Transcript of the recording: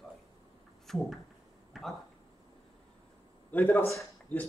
Foo. Tak? No i teraz jest.